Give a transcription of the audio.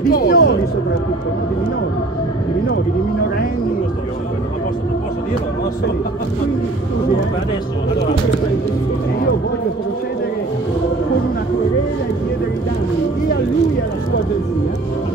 Di minori soprattutto, no? Di minori, di minorenni. Non posso dirlo, non lo so. Quindi, scusi, adesso, allora, io voglio procedere con una querela e chiedere i danni e a lui e alla sua agenzia.